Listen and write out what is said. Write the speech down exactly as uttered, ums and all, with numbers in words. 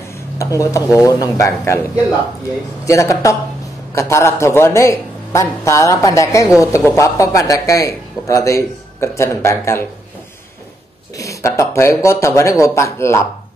Tenggo tenggo nang bengkel. Kita ketok ketara dawane pan tara pendeke nggo tenggo bapak pendeke berarti kerja nang bengkel. Ketok bae engko dawane nggo pan lap.